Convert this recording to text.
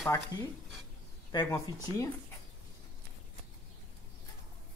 Tá aqui, pega uma fitinha.